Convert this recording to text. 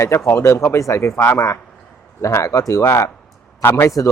เจ้าของเดิมเขาไปใส่ไฟฟ้ามานะฮะก็ถือว่าทำให้สะดวก